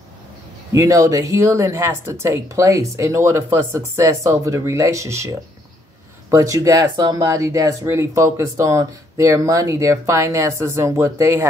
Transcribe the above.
You know, the healing has to take place in order for success over the relationship. But you got somebody that's really focused on their money, their finances, and what they have.